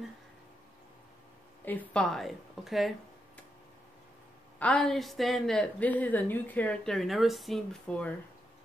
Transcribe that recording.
A 5, okay? I understand that this is a new character we never seen before.